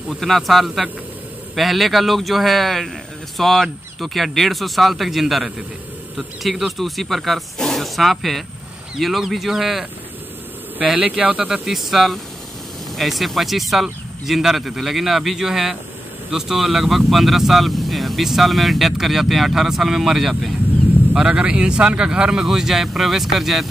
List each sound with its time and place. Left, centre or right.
0.1 s speech: centre
11.4 s speech: centre
21.1 s speech: centre